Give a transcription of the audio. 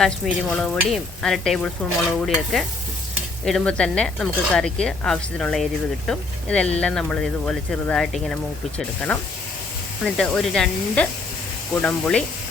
കാശ്മീരി മുളക് പൊടിയും അര ടേബിൾ സ്പൂൺ മുളക് പൊടിയൊക്കെ ഇടുമ്പോൾ തന്നെ നമുക്ക് കറിക്ക് ആവശ്യത്തിനുള്ള എരിവ് കിട്ടും. ഇതെല്ലാം നമ്മൾ ഇതുപോലെ ചെറുതായിട്ടിങ്ങനെ മൂപ്പിച്ചെടുക്കണം. എന്നിട്ട് ഒരു 2 കുടംപുളി.